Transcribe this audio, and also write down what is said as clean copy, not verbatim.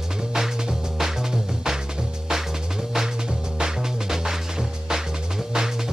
(no speech)